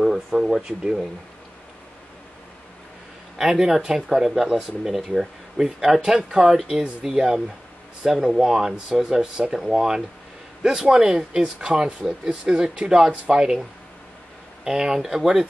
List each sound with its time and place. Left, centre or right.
0.0 s speech: centre
3.3 s speech: centre
12.0 s speech: centre
12.4 s speech: centre